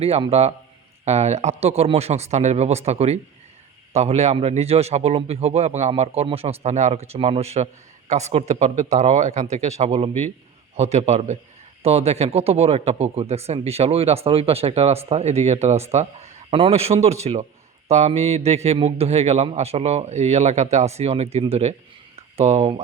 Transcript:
আমরা আত্মকর্মসংস্থানের ব্যবস্থা করি, তাহলে আমরা নিজেও স্বাবলম্বী হব এবং আমার কর্মসংস্থানে আরও কিছু মানুষ কাজ করতে পারবে, তারাও এখান থেকে স্বাবলম্বী হতে পারবে। তো দেখেন কত বড় একটা পুকুর, দেখছেন বিশাল। ওই রাস্তার ওই পাশে একটা রাস্তা, এদিকে একটা রাস্তা, মানে অনেক সুন্দর ছিল। তা আমি দেখে মুগ্ধ হয়ে গেলাম। আসলে এই এলাকাতে আসি অনেক দিন ধরে, তো।